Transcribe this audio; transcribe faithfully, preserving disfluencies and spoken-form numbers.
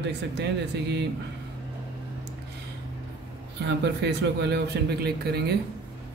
देख सकते हैं जैसे कि यहाँ पर फेस लॉक वाले ऑप्शन पे क्लिक करेंगे।